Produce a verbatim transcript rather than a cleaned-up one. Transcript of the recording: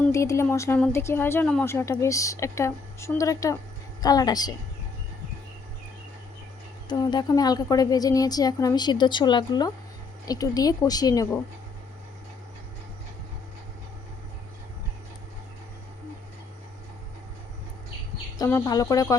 দিয়ে দিলে মশলার মধ্যে কী হয় জানো, মশলাটা বেশ একটা সুন্দর একটা কালার আসে। তো দেখো আমি হালকা করে ভেজে নিয়েছি। এখন আমি সিদ্ধ ছোলাগুলো একটু দিয়ে কষিয়ে নেব। তো আমার ভালো করে।